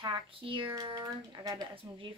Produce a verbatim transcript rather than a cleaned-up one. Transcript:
Pack here. I got the S M G.